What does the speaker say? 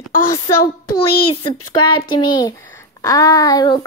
Also, please subscribe to me. I will.